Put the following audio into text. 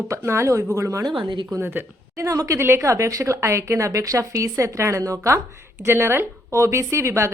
34 ഒഴിവുകളുമാണ് വന്നിരിക്കുന്നത്. ഇനി നമുക്കിതിലേക്ക് അപേക്ഷകൾ അയക്കേണ്ട അപേക്ഷാ ഫീസ് എത്രയാണെന്ന് നോക്കാം. ജനറൽ, OBC വിഭാഗ.